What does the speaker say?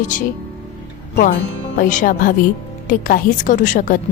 पण पैशाअभावी ते काहीच करू शकत.